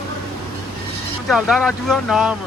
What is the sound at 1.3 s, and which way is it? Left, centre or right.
Speech, centre.